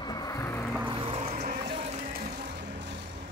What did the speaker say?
(no speech)